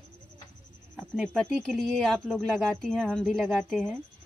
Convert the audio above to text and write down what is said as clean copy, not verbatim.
अपने पति के लिए आप लोग लगाती हैं, हम भी लगाते हैं।